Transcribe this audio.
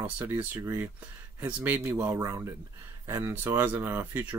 Studies degree has made me well-rounded. And so as in a future